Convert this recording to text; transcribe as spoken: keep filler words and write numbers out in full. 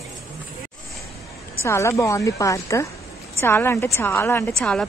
చాలా బాగుంది పార్క్. చాలా అంటే చాలా అంటే చాలా.